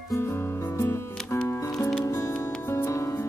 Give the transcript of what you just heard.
(no speech)